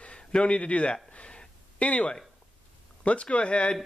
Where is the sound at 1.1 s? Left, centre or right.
Left.